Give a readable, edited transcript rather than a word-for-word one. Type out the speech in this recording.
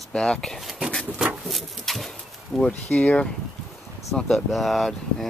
Back wood here, it's not that bad.